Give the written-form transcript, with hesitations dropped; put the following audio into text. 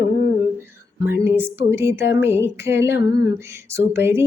മണിസ്ഫുരിതമേഖലം.